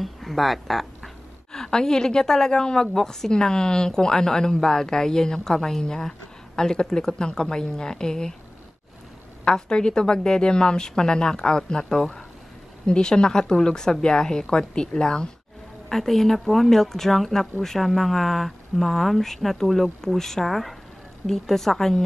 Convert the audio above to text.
Bata. Ang hilig niya talagang magboxing ng kung ano-anong bagay. Yan yung kamay niya. Ang likot-likot ng kamay niya eh. After dito magdede, mams, mana-knockout na to. Hindi siya nakatulog sa biyahe. Konti lang. At ayan na po, milk drunk na po siya, mga moms. Natulog po siya dito sa kanya.